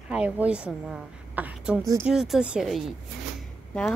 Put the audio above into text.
还会什么啊？总之就是这些而已。然后。